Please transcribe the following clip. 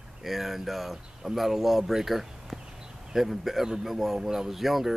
And I'm not a lawbreaker. Haven't ever been, well, when I was younger.